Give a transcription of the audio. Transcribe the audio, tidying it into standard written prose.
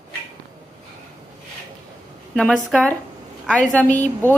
नमस्कार, आयज आमी.